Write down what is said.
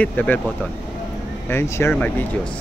Hit the bell button and share my videos.